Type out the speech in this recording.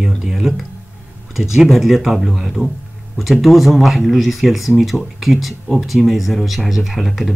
ديالك، وتتجيب هاد les tableaux هادو وتدوزهم واحد ال logiciel سميتو Cut Optimizer ولا شي حاجة بحال هكا.